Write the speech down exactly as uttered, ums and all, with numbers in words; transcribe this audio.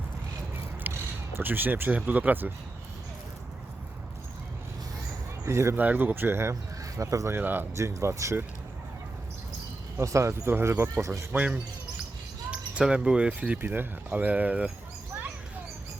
Oczywiście nie przyjechałem tu do pracy. I nie wiem, na jak długo przyjechałem. Na pewno nie na dzień, dwa, trzy. Zostanę tu trochę, żeby odpocząć. Moim celem były Filipiny, ale